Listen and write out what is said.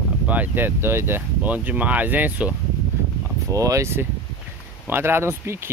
Rapaz, é doido, é bom demais, hein, senhor? Uma foice. Vamos atrás de uns piqui.